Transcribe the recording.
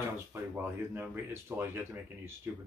Jones played well. He's never, it still has yet to make any stupid.